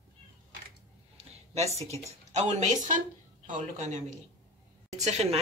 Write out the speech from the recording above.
بس كده. أول ما يسخن هقول لكم هنعمل إيه. يتسخن.